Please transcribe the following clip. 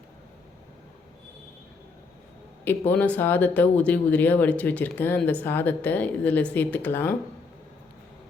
இப்போது நான் சாதத்தை உதிரி உதிரியாக வடித்து வச்சுருக்கேன். அந்த சாதத்தை இதில் சேர்த்துக்கலாம்.